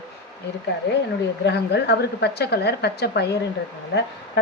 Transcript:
இருக்கார் என்னுடைய கிரகங்கள். அவருக்கு பச்சை கலர், பச்சை பயிர்ன்றதுனால.